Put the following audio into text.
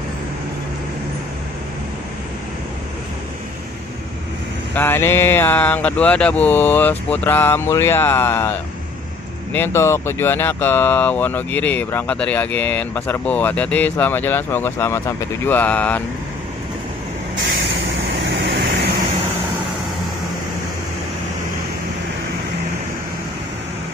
Nah, ini yang kedua ada bus Putra Mulia. Ini untuk tujuannya ke Wonogiri, berangkat dari agen Pasar Rebo. Hati-hati, selamat jalan, semoga selamat sampai tujuan.